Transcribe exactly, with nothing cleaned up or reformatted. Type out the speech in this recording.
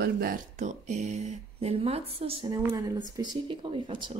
Alberto, e nel mazzo ce n'è una nello specifico, vi faccio.